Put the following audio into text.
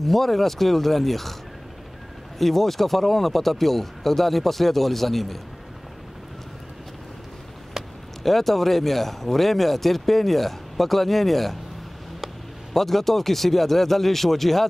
Море раскрыл для них. И войско фараона потопил, когда они последовали за ними. Это время, время терпения, поклонения, подготовки себя для дальнейшего джихада.